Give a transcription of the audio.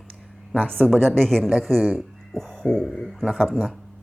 นะซึ่งบ่าวยอดได้เห็นแล้วคือโอ้โหนะครับนะ